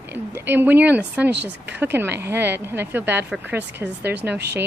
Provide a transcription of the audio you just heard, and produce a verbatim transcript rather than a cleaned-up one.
And when you're in the sun, it's just cooking my head. And I feel bad for Chris because there's no shade.